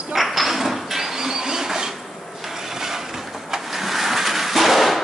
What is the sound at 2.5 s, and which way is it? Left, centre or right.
Vehicle, centre.